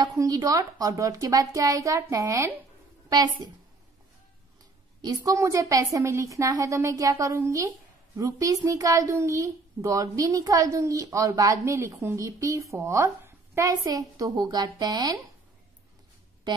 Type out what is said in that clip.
रखूंगी डॉट, और डॉट के बाद क्या आएगा? 10 पैसे। इसको मुझे पैसे में लिखना है तो मैं क्या करूंगी? रुपीस निकाल दूंगी, डॉट भी निकाल दूंगी और बाद में लिखूंगी P for पैसे। तो होगा 10।